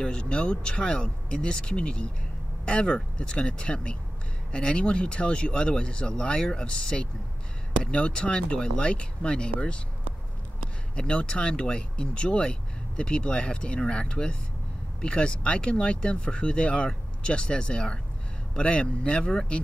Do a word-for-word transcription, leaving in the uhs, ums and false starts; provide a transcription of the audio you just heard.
There is no child in this community ever that's gonna tempt me. And anyone who tells you otherwise is a liar of Satan. At no time do I like my neighbors. At no time do I enjoy the people I have to interact with, because I can like them for who they are, just as they are. But I am never